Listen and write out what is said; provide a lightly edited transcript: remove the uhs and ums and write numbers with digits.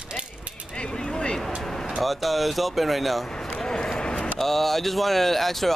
Hey, what are you doing? Oh, I thought it was open right now. I just want to ask for an